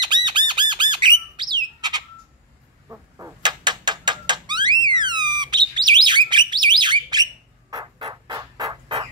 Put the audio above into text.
(no speech)